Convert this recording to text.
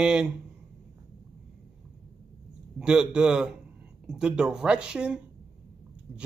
And the direction